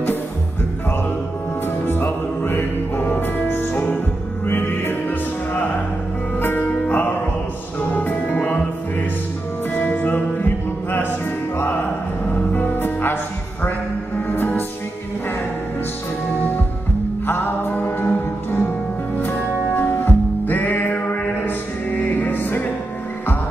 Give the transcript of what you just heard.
The colors of the rainbow, so pretty in the sky, are also on the faces of people passing by. I see friends shaking hands, saying, how do you do? They're really saying, sing it.